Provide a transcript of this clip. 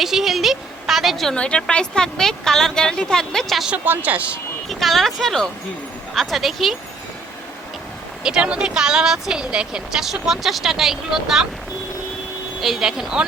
বেশি হেলদি তাদের জন্য এটার প্রাইস থাকবে, কালার গ্যারান্টি থাকবে 450। কি কালার আছে আরো? আচ্ছা দেখি, এটার মধ্যে কালার আছে, এই দেখেন 450 টাকা এগুলোর দাম। এই দেখেন।